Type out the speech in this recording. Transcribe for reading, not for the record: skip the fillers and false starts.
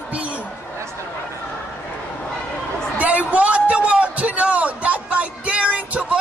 Being. They want the world to know that by daring to